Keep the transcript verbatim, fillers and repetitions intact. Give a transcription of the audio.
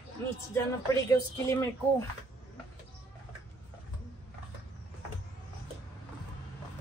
नीचे जाना पड़ेगा उसके लिए मेरे को।